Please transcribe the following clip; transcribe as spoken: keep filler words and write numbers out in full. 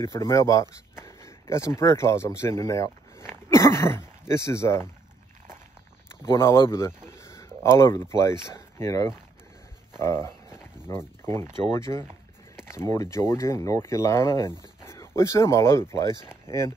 For the mailbox. Got some prayer cloths I'm sending out. This is uh, going all over the all over the place, you know. Uh, going to Georgia, some more to Georgia and North Carolina, and we've sent them all over the place. And